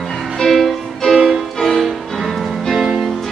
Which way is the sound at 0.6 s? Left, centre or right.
Centre.